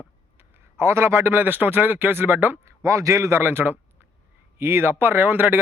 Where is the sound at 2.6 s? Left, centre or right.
Right.